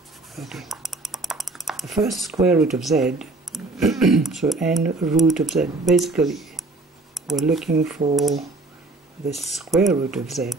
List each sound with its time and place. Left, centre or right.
0.4 s a sound: centre
2.4 s speech: centre
8.0 s speech: right
9.3 s speech: centre